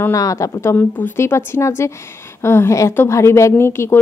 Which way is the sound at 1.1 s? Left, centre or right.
Left.